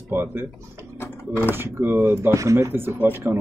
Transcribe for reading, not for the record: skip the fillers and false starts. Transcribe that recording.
Spate și că dacă merge să faci.